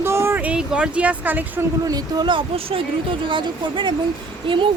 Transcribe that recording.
সুন্দর এই গর্জিয়াস কালেকশনগুলো নিতে হলে অবশ্যই দ্রুত যোগাযোগ করবেন এবং ইমো।